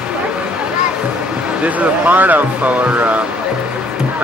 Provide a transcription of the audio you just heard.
This is a part of our.